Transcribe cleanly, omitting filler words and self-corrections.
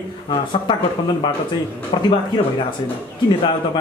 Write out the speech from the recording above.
सत्ता गठबन्धनबाट चाहिँ प्रतिवाद किन भइरहेको छैन? कि नेताहरू तपाईँ?